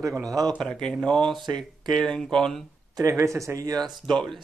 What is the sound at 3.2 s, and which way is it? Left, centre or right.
Speech, right.